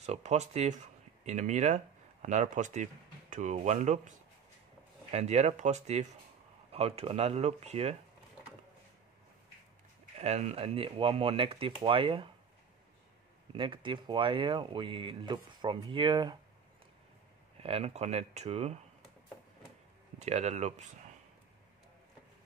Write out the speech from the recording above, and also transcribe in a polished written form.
So positive in the middle, another positive to one loop, and the other positive out to another loop here. And I need one more negative wire. Negative wire, we loop from here and connect to the other loops.